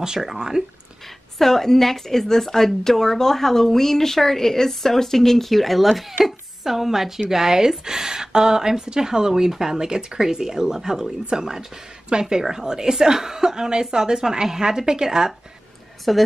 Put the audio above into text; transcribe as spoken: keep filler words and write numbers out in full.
Shirt on. So next is this adorable Halloween shirt. It is so stinking cute. I love it so much, you guys. Uh, I'm such a Halloween fan. Like, it's crazy. I love Halloween so much. It's my favorite holiday. So when I saw this one, I had to pick it up. So this